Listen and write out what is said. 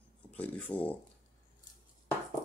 Completely full.